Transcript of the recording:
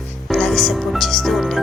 ఇలాగే సపోర్ట్ చేస్తూ ఉండండి.